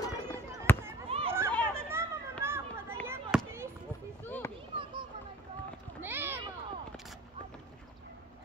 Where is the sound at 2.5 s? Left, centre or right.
Centre.